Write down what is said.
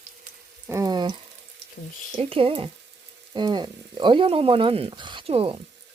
이렇게 얼려놓으면은 아주.